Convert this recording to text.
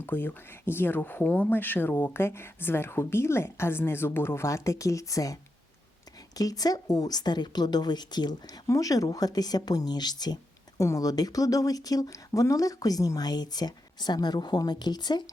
Є рухоме, широке, зверху біле, а знизу бурувате кільце. Кільце у старих плодових тіл може рухатися по ніжці. У молодих плодових тіл воно легко знімається. Саме рухоме кільце.